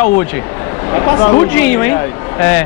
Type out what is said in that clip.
Saúde. Tudinho, hein? É.